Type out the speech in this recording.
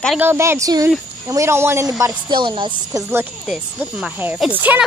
Gotta go to bed soon. And we don't want anybody stealing us, because look at this. Look at my hair. It's 10